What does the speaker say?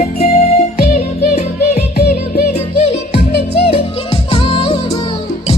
കിലു കിലു കിലു കിലു കിലു കിലു പൊട്ടിച്ചിരിക്കും പാവ.